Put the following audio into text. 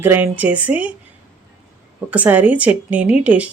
Grind చేసి ఒకసారి చట్నీని టేస్ట్.